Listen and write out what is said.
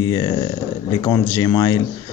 Les comptes Gmail.